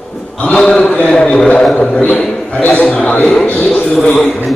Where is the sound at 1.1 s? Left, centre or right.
Centre.